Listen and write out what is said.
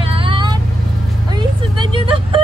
Ay, sundan nyo na.